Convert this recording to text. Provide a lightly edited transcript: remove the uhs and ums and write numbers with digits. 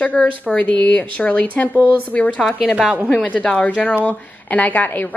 Sugars for the Shirley Temples we were talking about when we went to Dollar General, and I got a